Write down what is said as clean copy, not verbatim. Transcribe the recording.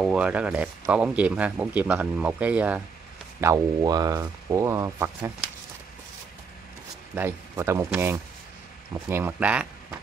Rất là đẹp, có bóng chìm ha, bóng chìm là hình một cái đầu của Phật ha. Đây, và tờ 1000 mặt đá.